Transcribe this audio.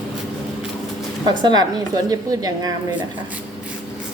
ผักสลัดนี่สวนยายปื้ดอย่างงามเลยนะคะ